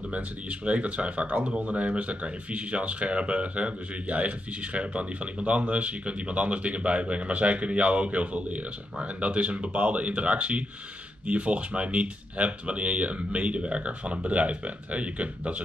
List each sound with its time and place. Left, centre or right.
0.1 s speech: right